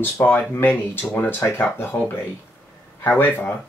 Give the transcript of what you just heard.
Inspired many to want to take up the hobby. However,